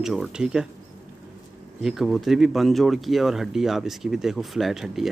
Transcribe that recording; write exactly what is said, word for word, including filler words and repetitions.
जोड़, ठीक है। ये कबूतरी भी बंद जोड़ की है और हड्डी आप इसकी भी देखो, फ्लैट हड्डी है।